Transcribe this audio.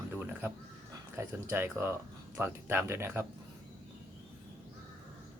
ดูนะครับ ใครสนใจก็ฝากติดตามด้วยนะครับ